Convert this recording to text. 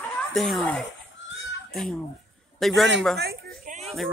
Damn. Damn. They running, bro. They